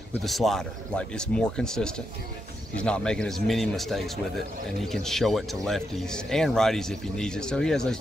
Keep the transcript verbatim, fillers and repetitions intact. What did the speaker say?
With the slider, like it's more consistent. He's not making as many mistakes with it, and he can show it to lefties and righties if he needs it. So he has those.